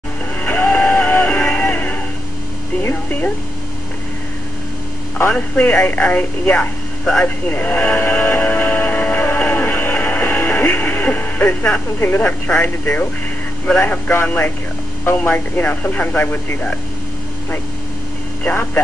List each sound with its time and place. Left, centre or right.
0.4 s music: left
2.8 s a sound: left
5.3 s speech: centre
7.4 s music: left
12.3 s speech: left
14.2 s speech: left
18.4 s speech: left